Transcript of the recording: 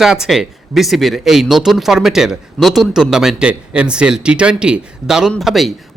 আছে বিসিবির এই নতুন ফরম্যাটের নতুন টুর্নামেন্টে। এনসিএল টি-20 দারুণভাবেই।